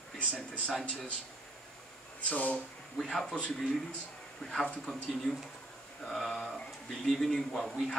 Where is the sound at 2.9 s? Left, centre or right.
Centre.